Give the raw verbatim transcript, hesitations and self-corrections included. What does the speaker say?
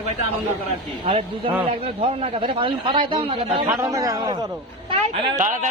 আনন্দ করা কি? আরে দুজন মিলে একজনে ধরো না, ধরে ফাটাই দাও না। ফাটাও না কেন? তাড়াতাড়ি।